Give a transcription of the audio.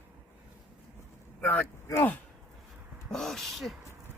아, 씨.